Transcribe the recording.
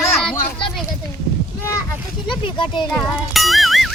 કેટલા ભેગા થયેલા? આ તો કેટલા ભેગા થયેલા?